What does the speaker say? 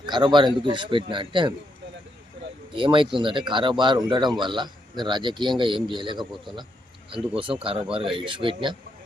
కారోబార్ ఎందుకు విడిచిపెట్టినా అంటే ఏమవుతుందంటే కారోబార్ ఉండడం వల్ల నేను రాజకీయంగా ఏం చేయలేకపోతున్నా, అందుకోసం కారోబార్గా విడిచిపెట్టినా.